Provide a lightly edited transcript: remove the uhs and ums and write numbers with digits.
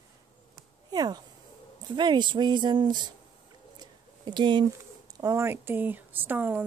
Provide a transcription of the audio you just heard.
Yeah, for various reasons. Again, I like the style on